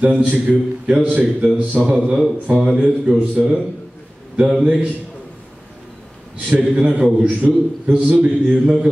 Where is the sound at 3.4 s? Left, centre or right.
Centre.